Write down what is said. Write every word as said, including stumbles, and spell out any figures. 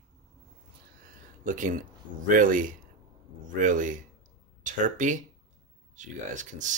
Looking really, really terpy, as you guys can see.